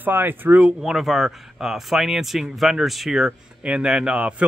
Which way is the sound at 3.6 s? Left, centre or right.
Right.